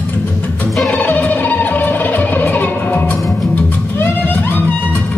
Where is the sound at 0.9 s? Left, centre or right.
Left.